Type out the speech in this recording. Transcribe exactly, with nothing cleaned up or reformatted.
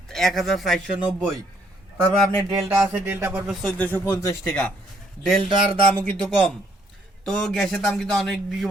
এক হাজার চারশো নব্বই। তারপর আপনি ডেল্টা আছে, ডেল্টা পড়বে চোদ্দোশো পঞ্চাশ টাকা। ডেল্টার দামও কিন্তু কম। তো গ্যাসের দাম কিন্তু অনেক।